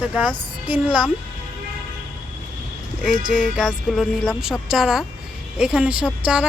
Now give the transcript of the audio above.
গাছ কিনলাম, এই যে গাছগুলো নিলাম, সব চারা, এখানে সব চারা।